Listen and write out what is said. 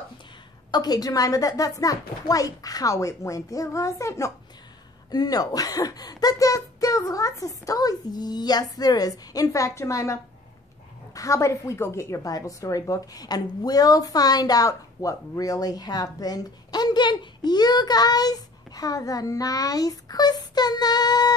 Okay, Jemima, that's not quite how it went. It wasn't? No. No. But there's lots of stories. Yes, there is. In fact, Jemima, how about if we go get your Bible story book and we'll find out what really happened. And then you guys have a nice Christmas.